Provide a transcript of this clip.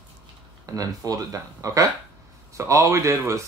And then fold it down, okay? So all we did was